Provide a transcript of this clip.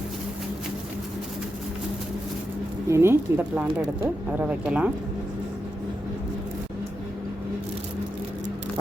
இனி இந்த பிளான்ட் எடுத்து அதில் வைக்கலாம்.